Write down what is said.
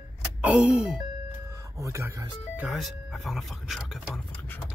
Oh! Oh my god, guys. Guys, I found a fucking truck. I found a fucking truck.